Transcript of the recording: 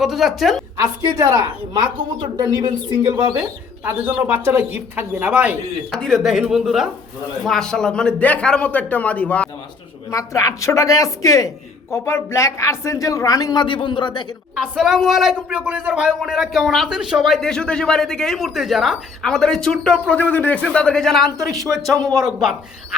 কত যাচ্ছেন? আজকে যারা মা কবুতরটা নিবেন সিঙ্গেল ভাবে, তাদের জন্য বাচ্চারা গিফট থাকবে না ভাই? মাদিরে দেখেন বন্ধুরা, মাশাআল্লাহ, মানে দেখার মতো একটা মাদি বা মাত্র 800 টাকায় আজকে copper black archangel running মাদি বন্ধুরা দেখেন। আসসালামু আলাইকুম প্রিয় কলেজের ভাই বোনেরা, কেমন আছেন সবাই? দেশ ও দেশের বাইরে থেকে এই মুহূর্তে যারা আমাদের এই ছোট্ট প্রতিবেদন দেখছেন তাদেরকে জানা আন্তরিক শুভেচ্ছা ও মোবারকবাদ।